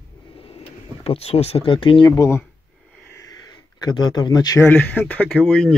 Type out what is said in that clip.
Подсоса как и не было. Когда-то в начале, так его и не.